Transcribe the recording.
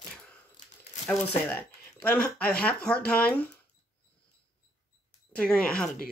I will say that. But I have a hard time figuring out how to do